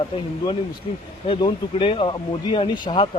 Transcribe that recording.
जातं. हिंदू आणि मुस्लिम हे दोन तुकडे मोदी आणि शहा.